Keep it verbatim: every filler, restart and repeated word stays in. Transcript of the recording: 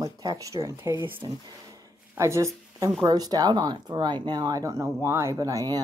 With texture and taste, and I just am grossed out on it for right now. I don't know why, but I am.